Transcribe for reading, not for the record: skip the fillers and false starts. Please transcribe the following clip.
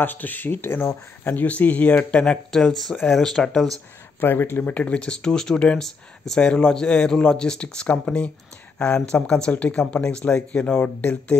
Last sheet, you know, and you see here Tenactles Aerostutls Private Limited, which is two students. It's a aerologistics company, and some consulting companies like, you know, Delte.